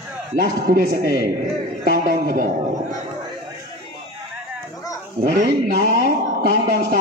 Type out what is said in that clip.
Last 20 second countdown ହେବ। Ready now, countdown.